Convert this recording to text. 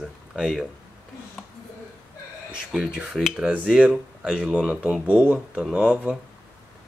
Aí, ó. Espelho de freio traseiro, as lonas tão boa, tá nova.